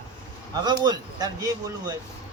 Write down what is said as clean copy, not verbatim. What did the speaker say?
હવે બોલ, તાર જે બોલવું હોય.